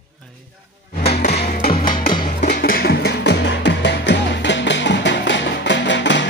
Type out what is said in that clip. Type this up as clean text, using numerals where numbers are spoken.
Haye.